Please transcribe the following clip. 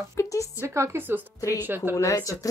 De kakvi su? 3 kune.